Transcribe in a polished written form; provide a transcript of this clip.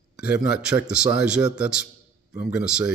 Have not checked the size yet. That's, I'm going to say,